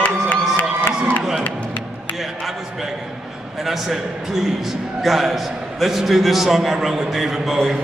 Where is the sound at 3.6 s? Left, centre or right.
Centre.